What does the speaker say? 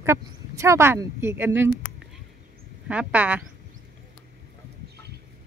กับชาวบ้านอีกอันหนึ่ง หาปลา